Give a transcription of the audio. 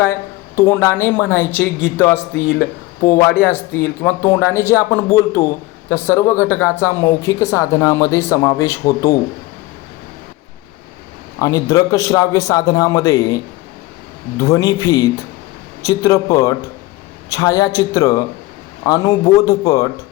काय? तोंडाने म्हणायचे गीतं असतील, पोवाडे असतील किंवा तोंडाने जे आपण बोलतो त्या सर्व घटकाचा मौखिक साधनामध्ये समावेश होतो. आणि दृकश्राव्य साधनामध्ये ध्वनिफीत, चित्रपट, छायाचित्र, अनुबोधपट.